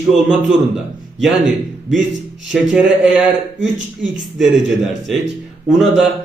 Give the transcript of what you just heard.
Olmak zorunda. Yani biz şekere eğer 3x derece dersek una da